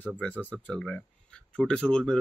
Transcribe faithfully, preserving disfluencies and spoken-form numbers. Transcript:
सब वैसा सब चल रहा है। छोटे से रोल में।